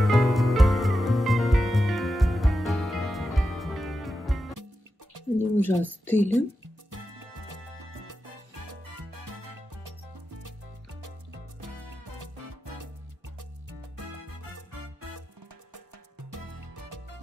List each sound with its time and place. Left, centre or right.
0.0 s music: centre
5.4 s speech: centre
8.8 s music: right
12.2 s music: right
16.3 s music: right